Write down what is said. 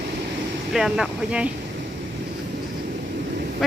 แล่นแล้วพ่อใหญ่